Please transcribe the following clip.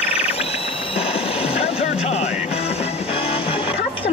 Panther Tide.